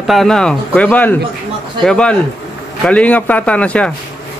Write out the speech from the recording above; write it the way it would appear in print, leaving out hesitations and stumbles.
Tata na, oh. Kuya Bal. Kuya Bal. Kalingap Tata na siya.